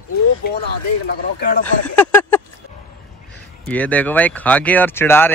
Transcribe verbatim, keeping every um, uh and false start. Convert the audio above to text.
वो बोना देख लग रहा केड़ा पड़ के। ये देखो भाई खा के और चिढ़ा रहे।